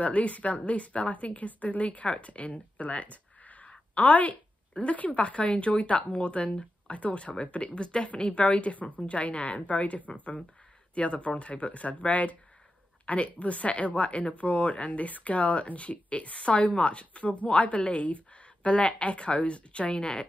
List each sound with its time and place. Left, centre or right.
0.0 s speech: left